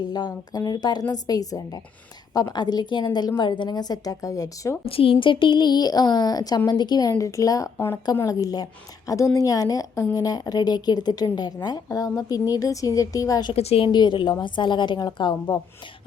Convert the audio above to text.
നമുക്കങ്ങനെ ഒരു പരന്ന സ്പേസ് വേണ്ടേ. അപ്പം അതിലേക്ക് ഞാൻ എന്തായാലും വഴുതനങ്ങ സെറ്റാക്കാൻ വിചാരിച്ചു. ചീഞ്ചട്ടിയിൽ ഈ ചമ്മന്തിക്ക് വേണ്ടിയിട്ടുള്ള ഉണക്കമുളകില്ലേ, അതൊന്ന് ഞാൻ ഇങ്ങനെ റെഡിയാക്കി എടുത്തിട്ടുണ്ടായിരുന്നേ. അതാകുമ്പോൾ പിന്നീട് ചീഞ്ചട്ടി വാഷൊക്കെ ചെയ്യേണ്ടി വരുമല്ലോ മസാല കാര്യങ്ങളൊക്കെ ആകുമ്പോൾ.